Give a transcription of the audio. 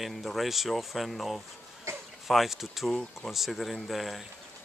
In the ratio often of 5 to 2, considering the